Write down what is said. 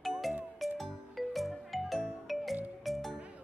(no speech)